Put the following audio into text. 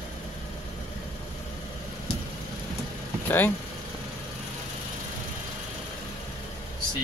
Okay. See,